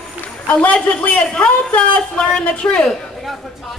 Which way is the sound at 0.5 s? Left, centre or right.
Left.